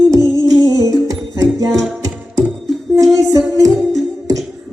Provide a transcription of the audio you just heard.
มีขยะ เลยสักนิด